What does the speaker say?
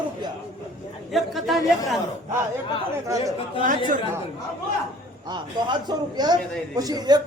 રૂપિયા. એક કથા ને એક રાંદલ. હા, એક કથા ને એક રાંદલ. 700 રૂપિયા. હા, તો 700 રૂપિયા. પછી એક.